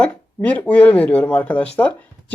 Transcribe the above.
Bir uyarı veriyorum arkadaşlar.